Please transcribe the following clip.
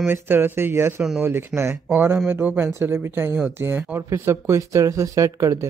हमें इस तरह से येस और नो लिखना है और हमें दो पेंसिलें भी चाहिए होती हैं और फिर सबको इस तरह से सेट कर देना।